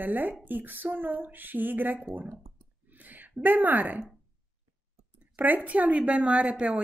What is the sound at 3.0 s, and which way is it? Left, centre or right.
A woman's voice, right.